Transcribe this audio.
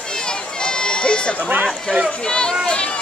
He's a quiet coach.